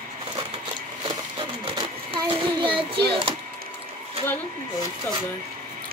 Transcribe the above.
I love you. I don't think it's so good.